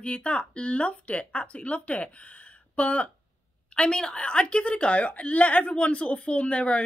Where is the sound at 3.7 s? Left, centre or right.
Left.